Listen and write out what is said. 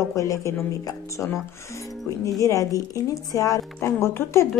Quelle che non mi piacciono. Quindi direi di iniziare. Tengo tutte e due.